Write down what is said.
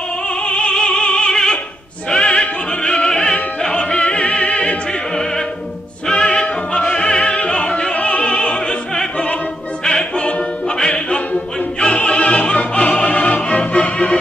Seco dormente o vigile, seco favella ognor, seco, seco favella ognor.